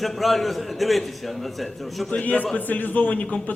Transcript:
Правильно дивитися на це. Щоб То є спеціалізовані компетенції.